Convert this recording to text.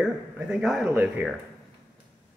I think I ought to live here.